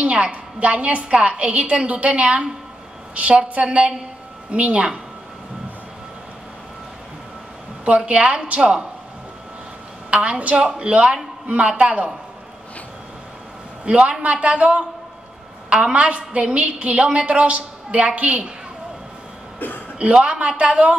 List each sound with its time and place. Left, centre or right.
0.0 s a woman's voice: right
7.8 s a woman's voice: right
10.1 s a woman's voice: right
13.8 s a woman's voice: right
20.2 s a woman's voice: right